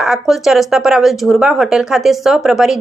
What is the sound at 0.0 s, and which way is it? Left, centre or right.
Speech, centre.